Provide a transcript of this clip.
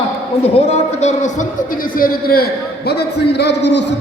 ಒಂದು ಹೋರಾಟಗಾರರ ಸಂತತಿಗೆ ಸೇರಿದ್ರೆ ಭಗತ್ ಸಿಂಗ್, ರಾಜ್ಗುರು.